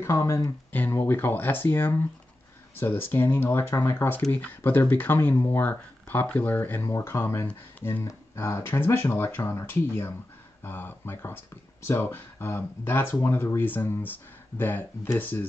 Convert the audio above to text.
Common in what we call SEM, so the scanning electron microscopy, but they're becoming more popular and more common in transmission electron or TEM microscopy. So that's one of the reasons that this is